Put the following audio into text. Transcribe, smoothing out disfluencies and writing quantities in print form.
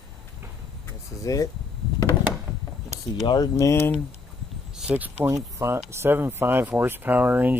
This is it. It's the Yardman 6.75 horsepower engine.